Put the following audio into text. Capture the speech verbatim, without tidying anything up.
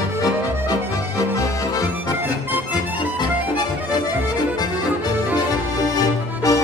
(no speech)